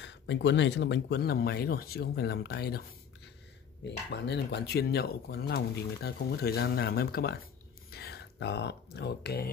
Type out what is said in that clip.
Bánh cuốn này chắc là bánh cuốn làm máy rồi chứ không phải làm tay đâu. Vì quán đây là quán chuyên nhậu, quán lòng thì người ta không có thời gian làm ấy các bạn. Đó, ok.